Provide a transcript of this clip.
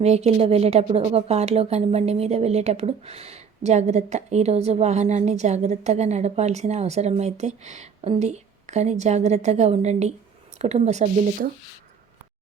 వెహికల్లో వెళ్ళేటప్పుడు, ఒక కారులో కానీ బండి మీద వెళ్ళేటప్పుడు జాగ్రత్త. ఈరోజు వాహనాన్ని జాగ్రత్తగా నడపాల్సిన అవసరం అయితే ఉంది. కానీ జాగ్రత్తగా ఉండండి కుటుంబ సభ్యులతో.